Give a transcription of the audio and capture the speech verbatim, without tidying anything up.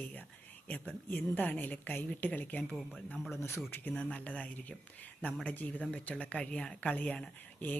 ചെയ്യുക. അപ്പം എന്താണേലും കൈവിട്ട് കളിക്കാൻ പോകുമ്പോൾ നമ്മളൊന്ന് സൂക്ഷിക്കുന്നത് നല്ലതായിരിക്കും. നമ്മുടെ ജീവിതം വെച്ചുള്ള കഴിയാ കളിയാണ്.